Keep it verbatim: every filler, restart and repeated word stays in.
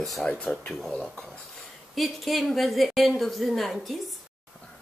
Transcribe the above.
Site for two Holocausts? It came at the end of the nineties.